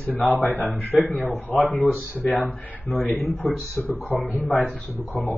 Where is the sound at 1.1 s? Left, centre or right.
Left.